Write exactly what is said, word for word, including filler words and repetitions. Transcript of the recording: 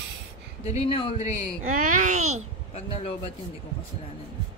Dali na, Ulrich. Ay! Pag nalobat, hindi ko kasalanan.